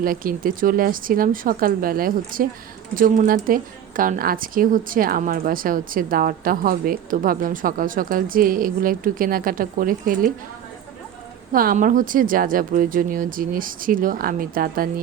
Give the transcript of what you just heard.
কিনতে চলে আসছিলাম সকালবেলায় হচ্ছে যমুনাতে, কারণ আজকে হচ্ছে আমার বাসা হচ্ছে দাওয়াতটা হবে। তো ভাবলাম সকাল সকাল যেয়ে এগুলো একটু কেনাকাটা করে ফেলি। তো আমার হচ্ছে যা যা প্রয়োজনীয় জিনিস ছিল আমি তা তা নিয়ে।